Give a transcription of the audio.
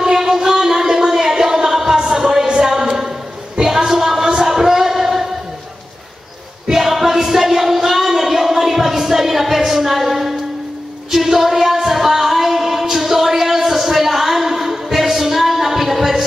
Ako ngka na andamanaya di ako makapas sa bar exam. Piyakasong ako ngka sa abroad. Piyakapag-study ako ngka na di ako ngka di pag-study na personal. Tutorial sa bahay, tutorial sa eskwelahan, personal na pinapersonal.